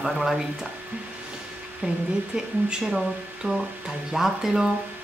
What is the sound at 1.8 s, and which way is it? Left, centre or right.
Speech, right.